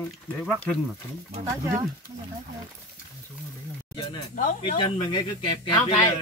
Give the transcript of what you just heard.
Để phát sinh mà cũng Tới chưa? Giờ nè, cái chân mà nghe cứ kẹp kẹp đi.